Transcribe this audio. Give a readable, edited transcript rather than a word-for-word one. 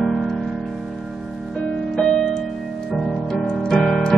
(no speech)